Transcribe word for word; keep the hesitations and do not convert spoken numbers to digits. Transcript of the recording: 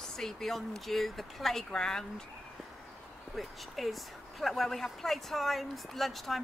See beyond you the playground, which is where we have playtimes, lunchtime.